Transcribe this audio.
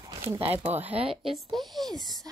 Thing that I bought her is this.